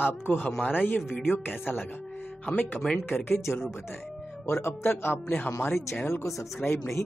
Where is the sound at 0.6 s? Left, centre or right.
Left.